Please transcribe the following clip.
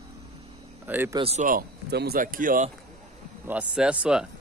Aí, pessoal, estamos aqui, ó, no acesso a